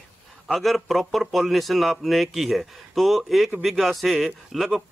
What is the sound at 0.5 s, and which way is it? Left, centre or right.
A man's voice, centre.